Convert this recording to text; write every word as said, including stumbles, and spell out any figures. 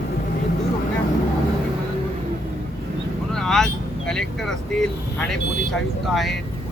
ती दूर होण्यास मदत होईल. म्हणून आज कलेक्टर असतील, ठाणे पोलीस आयुक्त आहेत.